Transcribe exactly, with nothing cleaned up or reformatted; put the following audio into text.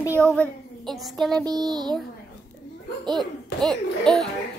Be over. It's gonna be it it it.